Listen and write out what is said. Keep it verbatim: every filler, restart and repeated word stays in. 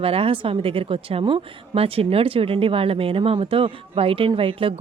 వరాహస్వామి దగ్గరికి వచ్చాము. మా చిన్నోడు చూడండి, వాళ్ళ మేనమామతో వైట్ అండ్ వైట్లో.